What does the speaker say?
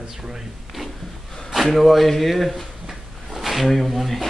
That's right. Do you know why you're here? Give me your money.